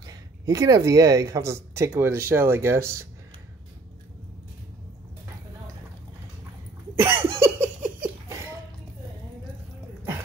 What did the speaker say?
You can have the egg. I'll just take away the shell, I guess.